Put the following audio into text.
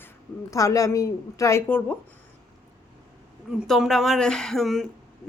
তাহলে আমি ট্রাই করব। তোমরা আমার।